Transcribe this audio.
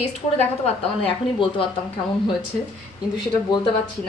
Test করে দেখাতে পারতাম, মানে এখনই বলতে পারতাম কেমন হয়েছে, কিন্তু সেটা বলতে পারছি না।